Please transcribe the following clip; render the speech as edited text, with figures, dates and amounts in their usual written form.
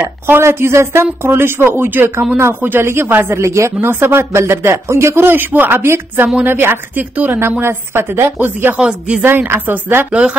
Holat yuzasidan Qurilish va uy-joy kommunal xo'jaligi vazirligi munosabat bildirdi. Unga ko'ra, ushbu obyekt zamonaviy arxitektura namunasi sifatida o'ziga xos dizayn asosida loyiha.